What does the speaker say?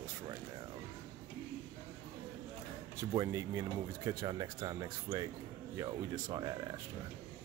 For right now. It's your boy Neek, me in the movies. Catch y'all next time, next flick. Yo, we just saw Ad Astra.